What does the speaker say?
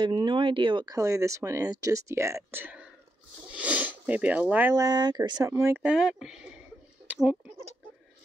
I have no idea what color this one is just yet. Maybe a lilac or something like that. Oh.